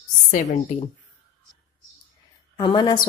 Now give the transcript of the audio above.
17. આમાંના.